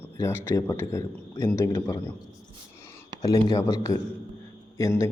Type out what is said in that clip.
രാഷ്ട്രീയ പാർട്ടിക്കാരും എന്തെങ്കിലും പറഞ്ഞോ? അല്ലെങ്കിൽ അവർക്ക് എന്തെങ്കിലും.